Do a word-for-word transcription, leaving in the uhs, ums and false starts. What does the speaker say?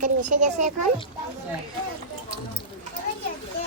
এসে গেছে এখন।